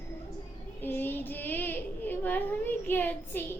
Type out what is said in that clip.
এই রে, এবার আমি গেছি।